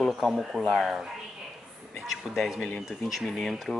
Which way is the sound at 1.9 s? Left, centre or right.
Centre.